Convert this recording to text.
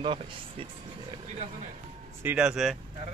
Seat আছে।